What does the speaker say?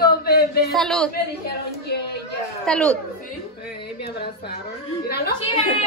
Salud. Me dijeron Yeya. Salud. Sí, me abrazaron. Míralo.